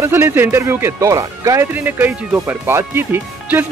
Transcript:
दरअसल इस इंटरव्यू के दौरान गायत्री ने कई चीजों पर बात की थी, जिसमें